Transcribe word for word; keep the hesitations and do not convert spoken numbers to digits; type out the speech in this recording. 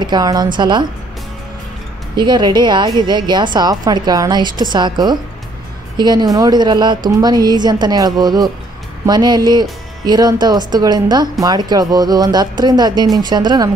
ಮಾಡ್ಕೊಳ್ಳೋಣ ಒಂದ್ಸಲ. ಈಗ ರೆಡಿ ಆಗಿದೆ, ಗ್ಯಾಸ್ ಆಫ್ ಮಾಡ್ಕೊಳ್ಳೋಣ, ಇಷ್ಟು ಸಾಕು. ಈಗ ನೀವು ನೋಡಿದ್ರಲ್ಲ, ತುಂಬಾ ಈಸಿ ಅಂತಲೇ ಹೇಳ್ಬೋದು. ಮನೆಯಲ್ಲಿ ಇರೋಂಥ ವಸ್ತುಗಳಿಂದ ಮಾಡ್ಕೊಳ್ಬೋದು. ಒಂದು ಹತ್ತರಿಂದ ಹದಿನೈದು ನಿಮಿಷ ಅಂದರೆ ನಮ್ಗೆ.